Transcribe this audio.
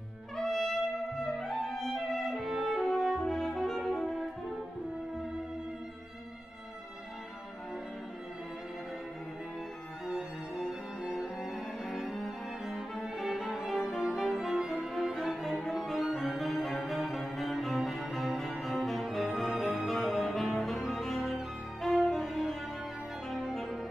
(no speech)